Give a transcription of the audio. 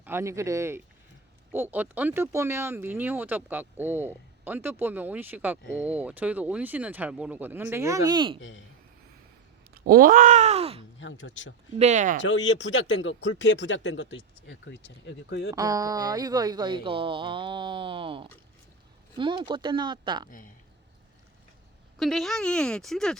아니 그래. 꼭 언뜻 보면 미니 호접 같고 언뜻 보면 온시 같고 저희도 온시는 잘 모르거든. 근데 그래서 얘가, 향이 예, 와! 향 좋죠. 네. 저 위에 부작된 거, 굴피에 부작된 것도 예, 그거 있잖아요. 여기 그 옆에 앞에. 아, 이거 이거 이거. 예, 예, 어. 뭐 꽃대 나왔다. 예. 근데 향이 진짜.